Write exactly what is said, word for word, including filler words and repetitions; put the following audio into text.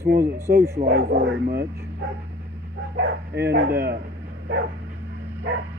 Wasn't socialized very much. And uh,